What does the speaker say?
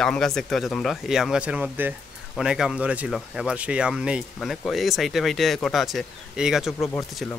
আম গাছ দেখতে পাচ্ছ তোমরা, এই আম গাছের মধ্যে অনেক আম ধরেছিল, এবার সেই আম নেই, মানে এই সাইডে ফাইটে কটা আছে। এই গাছও পুরো ভর্তি ছিল।